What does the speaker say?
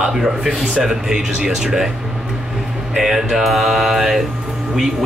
We wrote 57 pages yesterday, and we